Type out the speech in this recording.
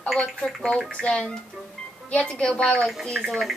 electric bolts, and you have to go by like these